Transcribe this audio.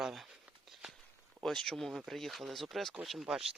Ось чому ми приїхали з оприскувачем, бачите.